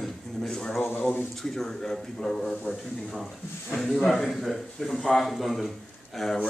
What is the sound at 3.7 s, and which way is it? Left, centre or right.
A man's voice, centre.